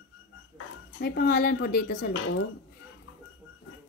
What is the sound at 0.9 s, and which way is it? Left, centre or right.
Speech, left.